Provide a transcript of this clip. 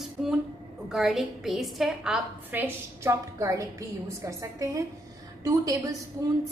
Spoon garlic paste है, आप fresh chopped garlic भी यूज कर सकते हैं। 2 टेबलस्पून।